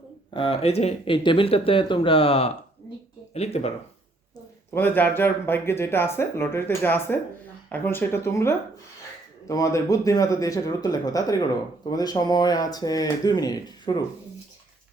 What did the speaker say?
এই যে এই টেবিলটাতে তোমরা লিখতে পারো। তোমাদের যার যার ভাগ্যে যেটা আছে, লটারিতে যা আছে, এখন সেটা তোমরা তোমাদের বুদ্ধিমত্তা দিয়ে সেটার উত্তর লেখো। তাড়াতাড়ি করো, তোমাদের সময় আছে 2 মিনিট। শুরু।